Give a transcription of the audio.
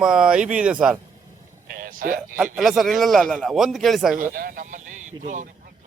IB ಇದೆ sir. ಅಲ್ಲ sir, ಇಲ್ಲ ಇಲ್ಲ ಅಲ್ಲ ಅಲ್ಲ, ಒಂದು ಕೇಳಿ ಸರ್. ನಮ್ಮಲ್ಲಿ ಇಬ್ರು ಅವರಿಬ್ರು.